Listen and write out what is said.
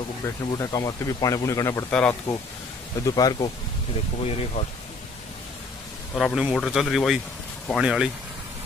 बैठने बुठने काम आते भी पानी पुनी करना पड़ता है रात को या दोपहर को। ये देखो भाई ये खाट और अपनी मोटर चल रही भाई पानी वाली।